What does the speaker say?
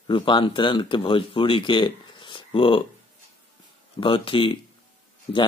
रूपांतरण के भोजपुरी के वो बहुत ही।